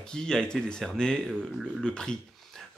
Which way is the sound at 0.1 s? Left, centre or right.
Centre.